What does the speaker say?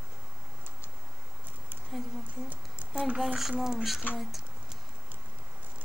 Hadi bakalım. Ha, ben şunu almıştım, evet.